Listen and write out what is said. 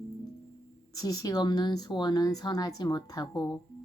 지식 없는 소원은 선하지 못하고.